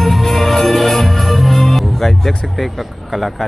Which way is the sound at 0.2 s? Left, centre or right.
Centre.